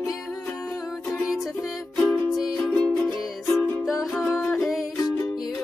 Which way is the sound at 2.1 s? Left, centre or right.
Centre.